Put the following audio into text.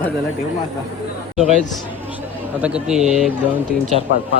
झाला, ठेव मग आता. तो काहीच आता किती? एक, दोन, तीन, चार, पाच. पाच.